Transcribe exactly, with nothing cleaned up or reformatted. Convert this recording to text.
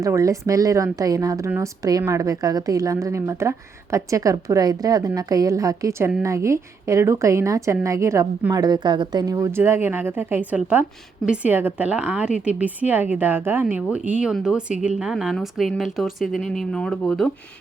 ಅಂದರೆ ಒಳ್ಳೆ ಸ್ಮೆಲ್ ಇರೋಂಥ ಏನಾದ್ರೂ ಸ್ಪ್ರೇ ಮಾಡಬೇಕಾಗುತ್ತೆ. ಇಲ್ಲಾಂದರೆ ನಿಮ್ಮ ಹತ್ರ ಪಚ್ಚೆ ಕರ್ಪೂರ ಇದ್ದರೆ ಅದನ್ನು ಕೈಯಲ್ಲಿ ಹಾಕಿ ಚೆನ್ನಾಗಿ ಎರಡೂ ಕೈನ ಚೆನ್ನಾಗಿ ರಬ್ ಮಾಡಬೇಕಾಗುತ್ತೆ. ನೀವು ಉಜ್ಜಿದಾಗ ಏನಾಗುತ್ತೆ, ಕೈ ಸ್ವಲ್ಪ ಬಿಸಿ ಆಗುತ್ತಲ್ಲ, ಆ ರೀತಿ ಬಿಸಿ ಆಗಿದಾಗ ನೀವು ಈ ಒಂದು ಸಿಗಿಲನ್ನ ನಾನು ಸ್ಕ್ರೀನ್ ಮೇಲೆ ತೋರಿಸಿದ್ದೀನಿ, ನೀವು ನೋಡ್ಬೋದು.